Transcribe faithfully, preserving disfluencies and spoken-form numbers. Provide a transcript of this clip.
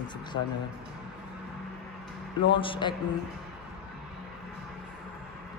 So kleine Lounge-Ecken.